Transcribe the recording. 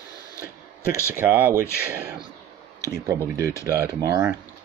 Fix the car, which you probably do today or tomorrow.